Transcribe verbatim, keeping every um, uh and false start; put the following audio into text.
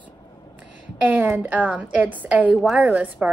And um, it's a wireless bar.